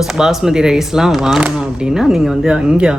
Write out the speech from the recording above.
பாஸ்மதி ரைஸ்லாம் வாங்கணும் அப்படின்னா நீங்கள் வந்து அங்கே